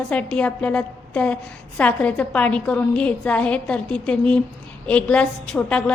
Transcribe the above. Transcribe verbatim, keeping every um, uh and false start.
साठी आपल्याला त्या साखरेचं पाणी करून घ्यायचं आहे. तर तिथे मी एक ग्लास छोटा ग्लास.